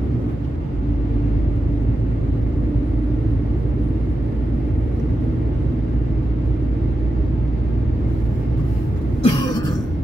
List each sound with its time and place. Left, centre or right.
9.2 s throat clearing: centre